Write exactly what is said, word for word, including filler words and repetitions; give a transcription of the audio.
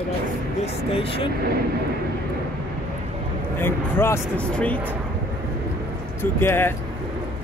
Off this station and cross the street to get.